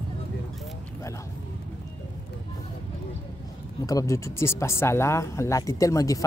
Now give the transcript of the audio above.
Voilà. Nou kapab di tout ti espas sa la, la te tèlman gen.